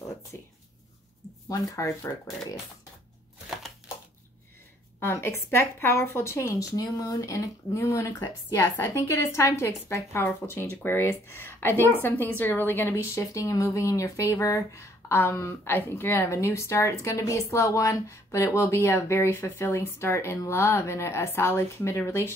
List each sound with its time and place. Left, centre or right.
0.3 s speech: left
1.5 s speech: left
5.0 s speech: left
6.8 s a woman's voice: left
13.0 s speech: left